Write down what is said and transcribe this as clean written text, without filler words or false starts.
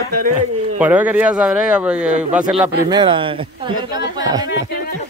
Por eso quería saber ella, porque va a ser la primera.